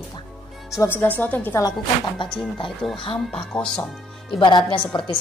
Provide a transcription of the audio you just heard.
Sebab segala sesuatu yang kita lakukan tanpa cinta itu hampa, kosong. Ibaratnya seperti